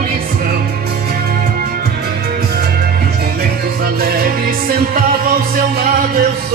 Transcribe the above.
Lição. Nos momentos alegres, sentado ao seu lado, eu sou.